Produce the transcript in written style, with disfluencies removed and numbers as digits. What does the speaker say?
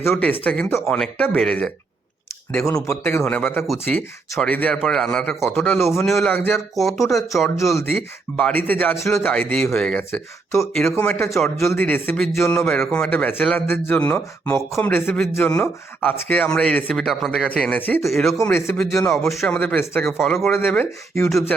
এতেও টেস্টটা কিন্তু অনেকটা বেড়ে যায়। দেখুন উপর থেকে ধনেপাতা কুচি ছড়িয়ে দেওয়ার পরে রান্নাটা কতটা লোভনীয় লাগছে আর কতটা চটজলদি, বাড়িতে যা ছিল তাই দিয়েই হয়ে গেছে। তো এরকম একটা চটজলদি রেসিপির জন্য বা এরকম একটা ব্যাচেলারদের জন্য মোক্ষম রেসিপির জন্য আজকে আমরা এই রেসিপিটা আপনাদের কাছে এনেছি। তো এরকম রেসিপির জন্য অবশ্যই আমাদের পেজটাকে ফলো করে দেবেন, ইউটিউব।